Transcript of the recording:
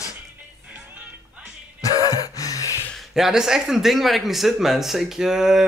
Ja, dit is echt een ding waar ik mee zit, mensen. Ik